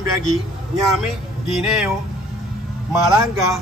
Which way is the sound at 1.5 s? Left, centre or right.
Centre.